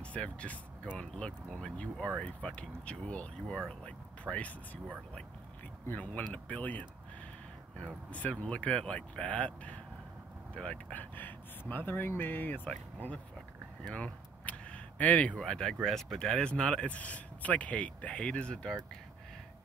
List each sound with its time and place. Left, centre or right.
0.0 s speech: centre
12.6 s speech: left
13.9 s a sound: left
15.4 s speech: centre